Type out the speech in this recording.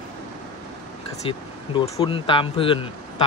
ก็สิดูดฝุ่นตามพื้น